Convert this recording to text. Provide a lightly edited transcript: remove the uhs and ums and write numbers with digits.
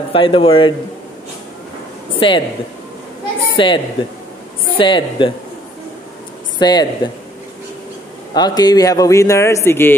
Find the word said. Said. Said. Said. Okay, we have a winner. Sige.